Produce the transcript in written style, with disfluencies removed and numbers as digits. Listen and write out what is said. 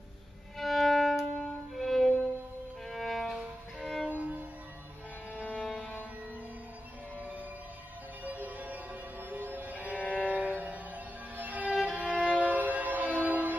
(no speech)